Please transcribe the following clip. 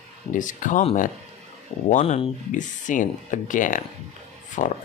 This comet won't be seen again for